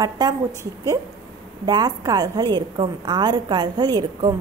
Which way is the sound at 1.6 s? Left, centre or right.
Centre.